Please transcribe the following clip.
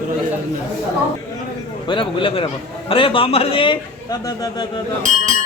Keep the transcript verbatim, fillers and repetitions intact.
పోయిరాపో, గుళ్ళ పోయిరాపో. అరే బామ్మర్ది, దా, దా, దా, దా, దా, దా.